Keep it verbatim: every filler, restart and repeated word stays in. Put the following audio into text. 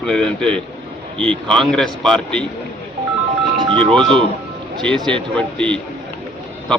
అంటే ఈ కాంగ్రెస్ పార్టీ ఈరోజు చేసేటువంటి.